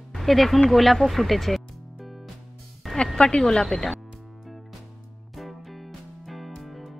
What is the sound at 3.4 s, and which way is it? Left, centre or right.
Speech, left.